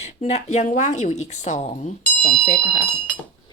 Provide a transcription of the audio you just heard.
นะยังว่างอยู่อีก2เซตนะคะ